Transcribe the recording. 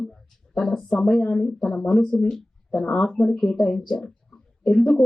తన సమయాన్ని, తన మనసుని, తన ఆత్మని కేటాయించారు. ఎందుకు?